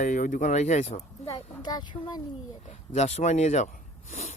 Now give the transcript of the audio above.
এই ওই দোকানে রেখে আইছো? যার সময় নিয়ে যেতে। যার সময় নিয়ে যাও।